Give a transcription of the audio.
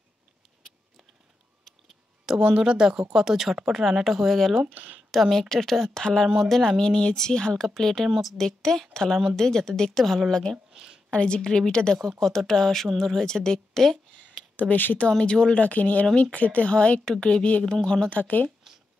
তো বন্ধুরা দেখো কত ঝটপট রান্নাটা হয়ে গেল। তো আমি একটা একটা থালার মধ্যে নামিয়ে নিয়েছি, হালকা প্লেটের মতো দেখতে, থালার মধ্যে যাতে দেখতে ভালো লাগে। আর এই যে গ্রেভিটা দেখো কতটা সুন্দর হয়েছে দেখতে। তো বেশি তো আমি ঝোল রাখিনি, এরমই খেতে হয়, একটু গ্রেভি একদম ঘন থাকে।